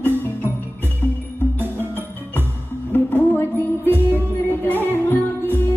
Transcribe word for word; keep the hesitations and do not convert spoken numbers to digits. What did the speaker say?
พี่พูดจริงๆหรือแกล้งหลอกยิ